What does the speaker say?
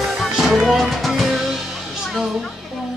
There's no one here, there's no one.